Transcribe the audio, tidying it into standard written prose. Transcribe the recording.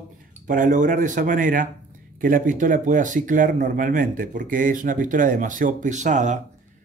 Para lograr de esa manera que la pistola pueda ciclar normalmente, porque es una pistola demasiado pesada.